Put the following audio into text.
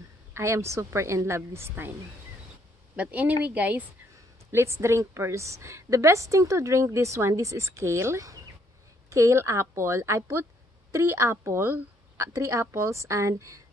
I am super in love this time. But anyway, guys, let's drink first. The best thing to drink this one, this is kale. Kale apple. I put three apples and